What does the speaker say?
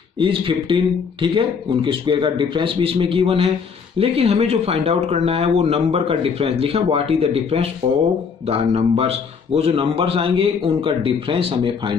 is 15, ठीक है, उनके स्क्वायर का डिफरेंस भी इसमें गिवन है। लेकिन हमें जो फाइंड आउट करना है वो नंबर का डिफरेंस लिखा, what is the difference of the numbers, वो जो नंबर्स आएंगे उनका डिफरेंस हमें फाइंड।